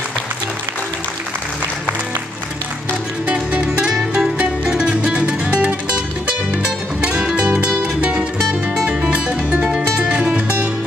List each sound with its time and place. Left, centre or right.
3.3 s music: right